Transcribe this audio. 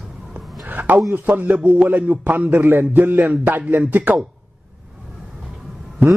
Aw yu sallabu, wala ñu pendre leen, jël leen daaj leen ci kaw.